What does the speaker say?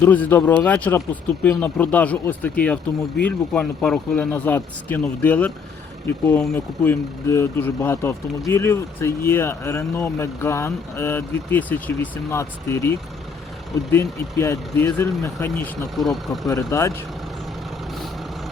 Друзі, доброго вечора. Поступив на продажу ось такий автомобіль. Буквально пару хвилин назад скинув дилер, якого ми купуємо дуже багато автомобілів. Це є Renault Megane 2018 рік, 1,5 дизель, механічна коробка передач.